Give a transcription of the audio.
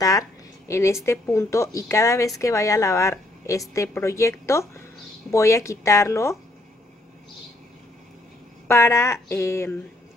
En este punto, y cada vez que vaya a lavar este proyecto voy a quitarlo para